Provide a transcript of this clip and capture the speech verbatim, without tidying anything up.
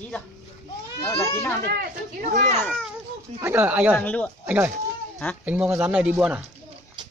Anh ơi, anh ơi, anh ơi. Hả? Anh mua con rắn này đi buôn à?